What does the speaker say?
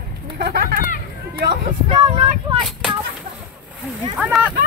You almost No, not twice. No. I'm up.